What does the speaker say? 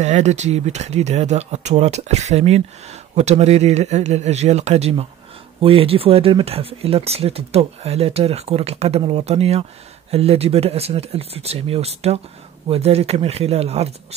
سعادته بتخليد هذا التراث الثمين وتمريره إلى الأجيال القادمة. ويهدف هذا المتحف إلى تسليط الضوء على تاريخ كرة القدم الوطنية الذي بدأ سنة 1906، وذلك من خلال عرض.